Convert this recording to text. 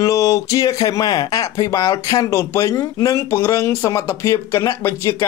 លោកជាខេមា អភិបាលខណ្ឌដូនពេញ និងពង្រឹងសមត្ថភាពគណៈបញ្ជា